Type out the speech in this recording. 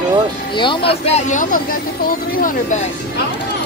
You almost got your full 300 back.